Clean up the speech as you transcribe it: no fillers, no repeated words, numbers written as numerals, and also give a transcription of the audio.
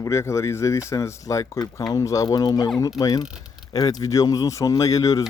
Buraya kadar izlediyseniz like koyup kanalımıza abone olmayı unutmayın. Evet, videomuzun sonuna geliyoruz.